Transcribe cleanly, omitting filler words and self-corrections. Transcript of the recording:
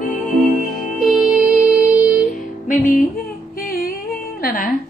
ไม่มี แล้วนะ